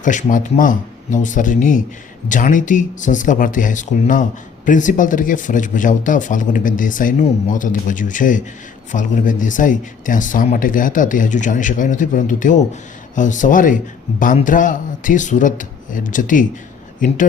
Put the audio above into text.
અકસ્માતમાં નવસારીની જાણીતી સંસ્કાર ભારતી હાઈસ્કૂલના પ્રિન્સિપાલ તરીકે ફરજ બજાવતા ફાલ્ગુનીબેન દેસાઈનું મોત નીપજ્યું છે. ફાલ્ગુનીબેન દેસાઈ ત્યાં શા માટે ગયા હતા તે હજુ જાણી શકાયું નથી, પરંતુ તેઓ સવારે બાંદ્રાથી સુરત જતી ઇન્ટર